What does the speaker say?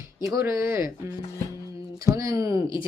이거를 저는 이제.